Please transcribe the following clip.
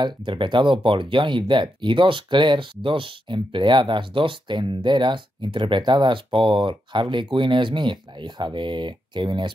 Interpretado por Johnny Depp, y dos clerks, dos empleadas, dos tenderas, interpretadas por Harley Quinn Smith, la hija de Kevin.